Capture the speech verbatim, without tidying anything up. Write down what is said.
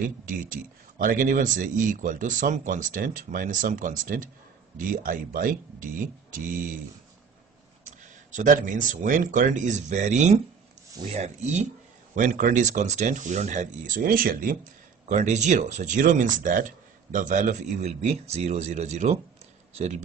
Dt. Or I can even say E equal to some constant minus some constant di by dt. So that means when current is varying, we have E. When current is constant, we don't have E. So initially current is zero. So zero means that the value of E will be zero, zero, zero. So it will